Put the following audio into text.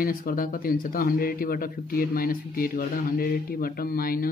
Minus गर्दा कति हुन्छ त? 180बाट 58 माइनस 58 गर्दा 180बाट माइनस।